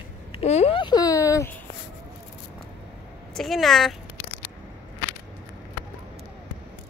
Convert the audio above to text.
Sige na.